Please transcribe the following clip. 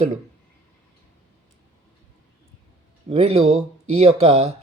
వీళ్ళు ఈ యొక్క